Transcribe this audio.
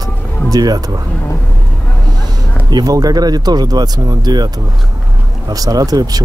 девятого. И в Волгограде тоже 20 минут девятого. А в Саратове почему?